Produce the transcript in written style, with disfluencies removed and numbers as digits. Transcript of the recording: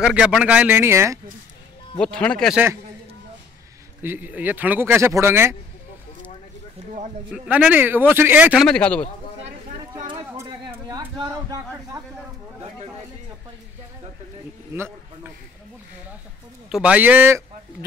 अगर गब्बन गाय लेनी है वो थन कैसे, ये थन को कैसे फोड़ेंगे? नहीं नहीं नहीं, वो सिर्फ एक थन में दिखा दो बस। तो भाई ये।